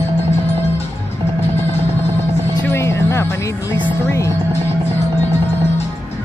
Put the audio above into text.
Two ain't enough. I need at least three.